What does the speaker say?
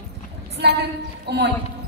つなぐ思い。